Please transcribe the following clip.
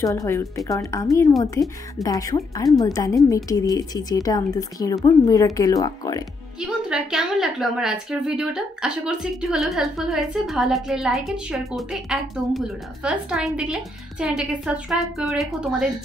হয়ে উঠবে, কারণ আমি এর মধ্যে বেসন আর মুলতানি মিট্টি দিয়েছি, যেটা আমাদের স্কিনের উপর মিরাকেল ওয়ার্ক করে। কি বন্ধুরা, কেমন লাগলো আমার আজকের ভিডিওটা? আশা করছি একটু হলেও হেল্পফুল হয়েছে। ভালো লাগলে like and share করতে একদম ভুলো না। ফার্স্ট টাইম দেখলে চ্যানেলটাকে সাবস্ক্রাইব করে রেখো। তোমাদের।